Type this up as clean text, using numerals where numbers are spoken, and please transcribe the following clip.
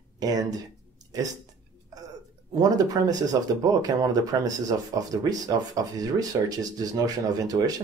And it's one of the premises of the book and one of the premises of his research is this notion of intuition.